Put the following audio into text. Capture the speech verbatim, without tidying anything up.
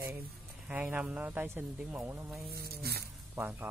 Hai năm nó tái sinh tuyến mủ nó mới hoàn toàn.